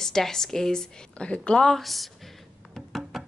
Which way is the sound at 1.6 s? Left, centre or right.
Centre.